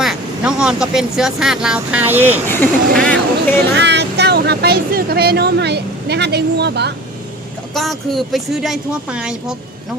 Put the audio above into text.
น้องออนก็เป็นเชื้อชาติลาวไทย โอเคนะ ເຈົ້າຫາໄປຊື້ກາເຟນົມໃຫ້ໃນຮ້ານເອື້ອຍງົວບໍ? ก็คือไปซื้อได้ทั่วไป เพราะน้อง